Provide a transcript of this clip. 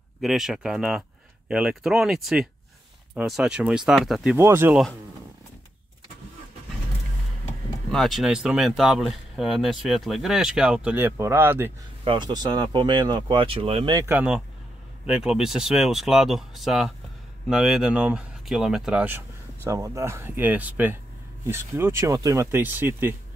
Grešaka na elektronici. Sad ćemo istartati vozilo. Znači, na instrument tabli ne svijetle greške, auto lijepo radi. Kao što sam napomenuo, kvačilo je mekano. Reklo bi se sve u skladu sa navedenom kilometražom. Samo da ESP isključimo, tu imate i City.